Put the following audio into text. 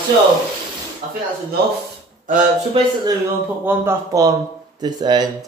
So, I think that's enough. So basically we're going to put one bath bomb this end.